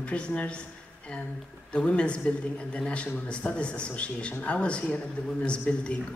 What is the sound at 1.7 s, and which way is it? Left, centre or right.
Speech, centre.